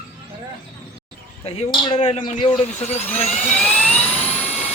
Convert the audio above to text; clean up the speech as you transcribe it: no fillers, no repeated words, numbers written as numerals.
का हे उघडं राहिलं म्हणजे एवढं बी सगळंच भरायचं थोडं.